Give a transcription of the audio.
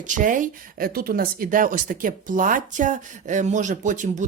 Речей. Тут у нас іде ось таке плаття, може потім буде.